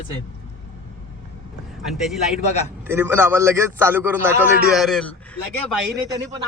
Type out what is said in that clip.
आणि त्याची लाईट बघा. त्यांनी पण आम्हाला लगेच चालू करून दाखवले DRL. लगे भाईने त्यांनी पण.